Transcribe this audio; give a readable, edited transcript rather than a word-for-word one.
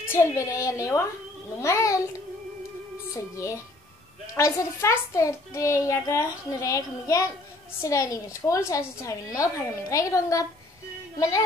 Til hvad det er, jeg laver normalt. Så ja. Altså det første, det jeg gør, når det er, jeg kommer hjem, så sætter jeg lige min skoletøj, så tager jeg min madpakke og min drikkedunk op. Men.